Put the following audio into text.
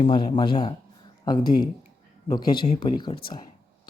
माझ्या अगदी डोक्याच्याही पलीकडचं आहे.